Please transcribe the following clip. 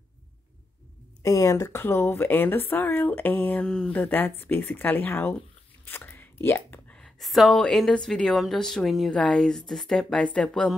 And the clove and the sorrel, and that's basically how, yep. So in this video, I'm just showing you guys the step-by-step. Well,